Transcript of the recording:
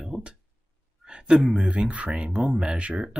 The moving frame will measure a